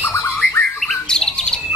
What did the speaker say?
(no speech)